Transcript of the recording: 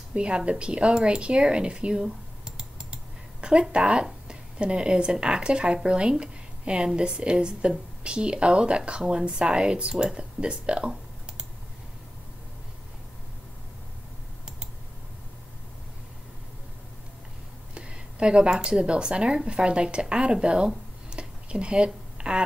We have the PO right here, and if you click that, then it is an active hyperlink, and this is the PO that coincides with this bill. If I go back to the Bill Center, if I'd like to add a bill, I can hit add.